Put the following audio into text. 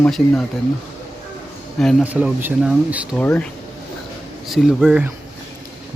Machine natin. Ayan, nasa loob siya ng store. Silver.